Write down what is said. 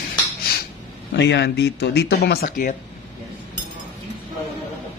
Ayan, dito. Dito ba masakit?